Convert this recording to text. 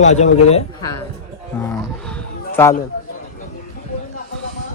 भाज्या वगैरे. हा. हा, चालेल.